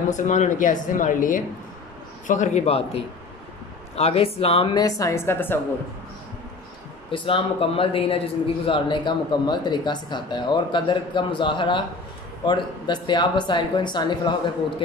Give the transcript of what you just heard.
मुसलमान होने की हैसियत से हमारे लिए फ़ख्र की बात थी। आगे इस्लाम में साइंस का तसव्वुर। तो इस्लाम मुकम्मल दीन है जो ज़िंदगी गुजारने का मुकम्मल तरीका सिखाता है और कदर का मुज़ाहरा और दस्तयाब वसाइल को इंसानी फ़लाह बहबूद के।